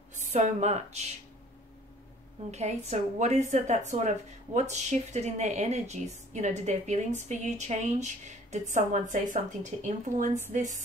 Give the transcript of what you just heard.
so much? Okay, so what is it that sort of, what's shifted in their energies? You know, did their feelings for you change? Did someone say something to influence this?